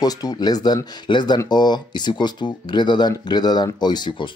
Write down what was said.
To less than less than or is equals to greater than greater than or is equals.